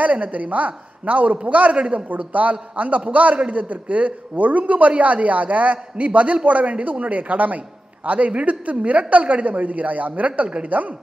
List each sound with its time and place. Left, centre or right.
0.0 s a woman's voice: right
2.0 s a woman's voice: right